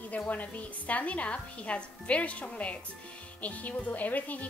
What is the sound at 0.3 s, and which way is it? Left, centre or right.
Speech, left.